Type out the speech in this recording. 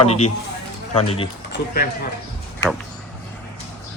ช้อนดีๆช้อนดี ชุบแป้งทอด ๆครับ